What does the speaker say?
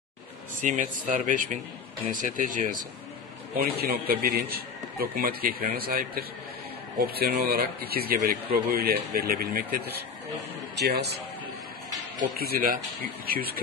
Siemens Star 5000 NST cihazı 12.1 inç dokunmatik ekrana sahiptir. Opsiyonel olarak ikiz gebelik probu ile verilebilmektedir. Cihaz 30 ila 240.